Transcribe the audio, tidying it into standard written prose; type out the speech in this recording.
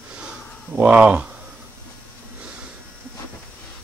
Wow.